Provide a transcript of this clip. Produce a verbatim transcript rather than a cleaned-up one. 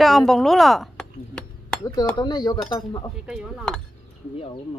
Cho ông bông lúa lọ. Lúc từ tao này vô cả tao không mà. Cái vô nó.